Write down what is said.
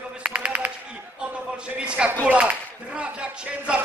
Wyspowiadać i oto bolszewicka kula trafia księdza.